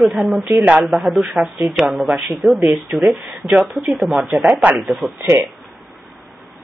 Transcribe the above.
প্রধানমন্ত্রী লাল বাহাদুর শাস্ত্রীর জন্মবার্ষিকীও দেশজুড়ে যথোচিত মর্যাদায় পালিত হচ্ছে।